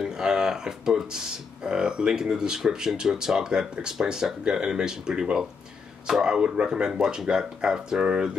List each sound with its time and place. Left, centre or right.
0.0 s speech: centre